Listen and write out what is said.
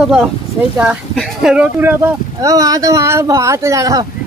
था। सही था। रोटू रहा था। वहाँ तो जा रहा।